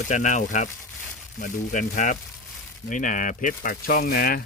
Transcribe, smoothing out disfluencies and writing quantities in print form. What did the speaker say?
จะเน่าครับ มาดูกันครับ น้อยหนาเพชรปากช่องนะ